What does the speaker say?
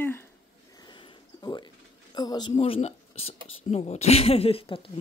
Ой, возможно, ну вот, потом.